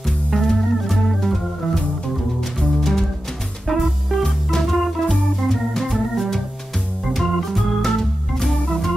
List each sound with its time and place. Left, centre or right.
0.3 s music: centre
3.6 s music: centre
4.2 s organ: centre
5.9 s organ: centre